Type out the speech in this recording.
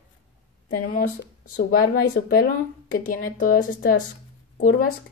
Tenemos su barba y su pelo, que tiene todas estas curvas.